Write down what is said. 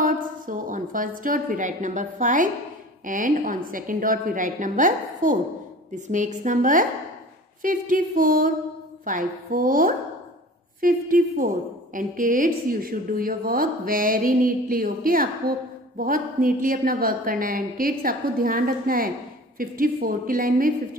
So on first dot we write number 5 and on second dot we write number 4. This makes number 54. 5 4 54. And kids, you should do your work very neatly. Okay, आपको बहुत neatly अपना work करना है। And kids, आपको ध्यान रखना है 54 की लाइन में।